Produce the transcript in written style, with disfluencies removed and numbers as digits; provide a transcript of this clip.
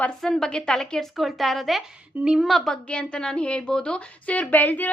Person ಬಗ್ಗೆ ತಲೆ ಕೆಡಿಸ್ಕೊಳ್ತಾ ಇರೋದೇ ನಿಮ್ಮ ಬಗ್ಗೆ ಅಂತ ನಾನು ಹೇಳ್ಬೋದು. ಸೊ ಇವ್ರು ಬೆಳೆದಿರೋ.